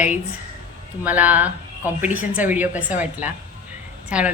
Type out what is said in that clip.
Guys, तुम्हाला कॉम्पिटिशनचा video कसा वाटला? छान.